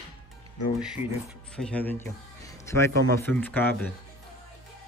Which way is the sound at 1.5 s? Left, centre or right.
Centre.